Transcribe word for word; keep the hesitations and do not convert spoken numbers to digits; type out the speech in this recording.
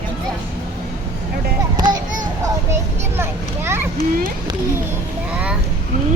എവിടെ? ഓറഞ്ച്, മഞ്ഞ, നീല.